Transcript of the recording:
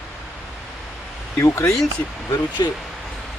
І українці, беручи.